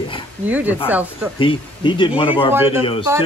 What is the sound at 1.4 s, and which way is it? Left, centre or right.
Speech, centre.